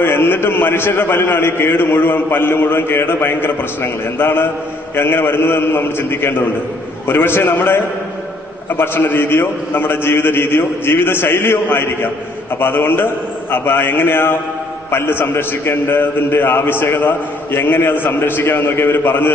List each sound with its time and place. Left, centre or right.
0.0 s a man's voice: left